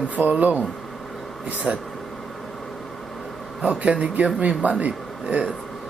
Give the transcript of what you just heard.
For a loan. He said, "How can he give me money?"